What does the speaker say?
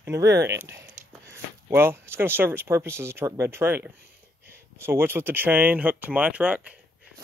And the rear end. Well, it's going to serve its purpose as a truck bed trailer. So what's with the chain hooked to my truck?